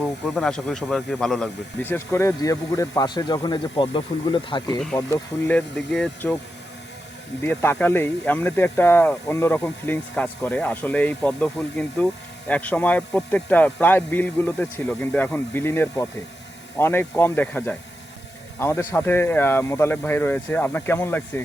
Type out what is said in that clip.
করবেন, আশা করি সবাইকে ভালো লাগবে। বিশেষ করে জিয়াপুকুরের পাশে যখন এই যে পদ্ম ফুলগুলো থাকে, পদ্ম ফুলের দিকে চোখ দিয়ে তাকালেই এমনিতে একটা অন্যরকম ফিলিংস কাজ করে। আসলে এই পদ্ম ফুল কিন্তু এক সময় প্রত্যেকটা প্রায় বিলগুলোতে ছিল, কিন্তু এখন বিলীনের পথে, অনেক কম দেখা যায়। আমাদের সাথে মোতালেব ভাই রয়েছে। আপনার কেমন লাগছে?